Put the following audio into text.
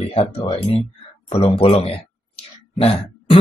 Lihat bahwa ini bolong-bolong ya. Nah,